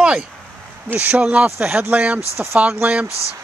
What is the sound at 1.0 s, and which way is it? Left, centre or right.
Speech, right.